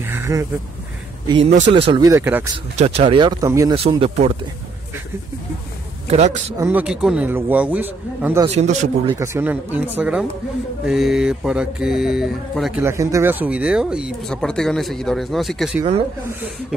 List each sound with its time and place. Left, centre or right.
0.0 s a sound: centre
1.2 s speech: centre
2.5 s speech: right
6.0 s speech: right
6.6 s a man's voice: centre
8.5 s speech: right
9.2 s a man's voice: centre